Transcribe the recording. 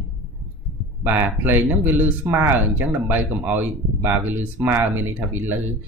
បាទភ្លេងហ្នឹងវាលឺស្មើអញ្ចឹងដើម្បីកុំឲ្យបាទវាលឺស្មើមានន័យថាវាលឺ។